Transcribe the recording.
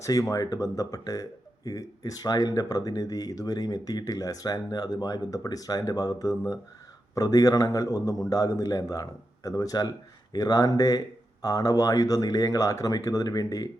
ചർച്ചയുമായിട്ട് ബന്ധപ്പെട്ട് ഇസ്രായേലിന്റെ പ്രതിനിധി ഇതുവരെയും എത്തിയിട്ടില്ല. ഇസ്രായേലിന് അതുമായി ബന്ധപ്പെട്ട് ഇസ്രായേലിന്റെ ഭാഗത്ത് നിന്ന് പ്രതികരണങ്ങൾ ഒന്നും ഉണ്ടാകുന്നില്ല എന്നതാണ്. എന്ന് വെച്ചാൽ ഇറാന്റെ ആണവായുധ നിലയങ്ങൾ ആക്രമിക്കുന്നതിന് വേണ്ടി